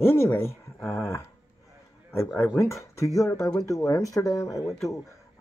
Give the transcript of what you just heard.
Anyway, I went to Europe. I went to Amsterdam. I went to